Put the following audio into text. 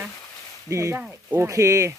ดี ใช้ได้ โอเค